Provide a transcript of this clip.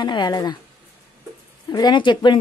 வேலை தான். அப்படி தானே செக் பண்ணி.